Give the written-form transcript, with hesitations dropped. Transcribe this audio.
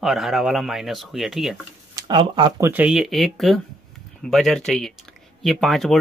और हरा वाला माइनस हो गया, ठीक है। अब आपको चाहिए एक बजर चाहिए, ये 5 वोल्ट।